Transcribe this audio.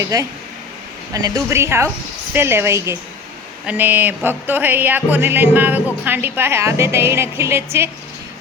ગઈ અને દુબરી હાવ સેલે વહી ગઈ. અને ભક્તો હે એ આકોની લાઈનમાં આવે કો ખાંડી પાસે આ બે તો એણે ખીલે જ છે.